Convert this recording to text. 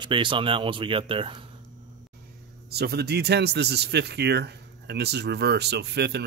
Base on that once we get there. So for the Detents, this is fifth gear, and this is reverse. So fifth and